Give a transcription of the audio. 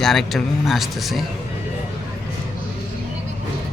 আরেকটা বিমান আসতেছে।